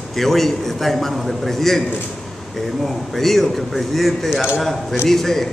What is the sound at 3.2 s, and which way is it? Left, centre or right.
A man's voice, centre.